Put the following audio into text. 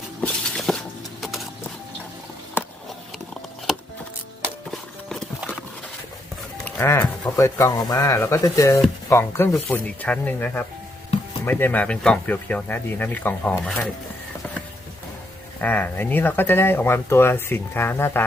พอเปิดกล่องออกมาเราก็จะเจอกล่องเครื่องดูดฝุ่นอีกชั้นหนึ่งนะครับ ไม่ได้มาเป็นกล่องเพียวๆนะดีนะมีกล่องห่อมาให้ ในนี้เราก็จะได้ออกมาเป็นตัวสินค้าหน้าตา